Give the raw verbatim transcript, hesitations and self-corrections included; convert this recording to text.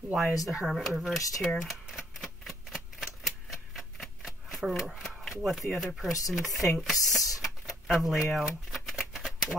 Why is the Hermit reversed here? For what the other person thinks of Leo.